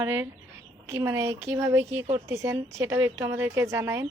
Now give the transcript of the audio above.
কি মানে কিভাবে কি করতেছেন সেটাও একটু আমাদেরকে জানায়েন।